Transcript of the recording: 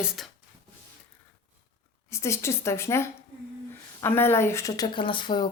Jesteś czysta już, nie? Amela jeszcze czeka na swoją.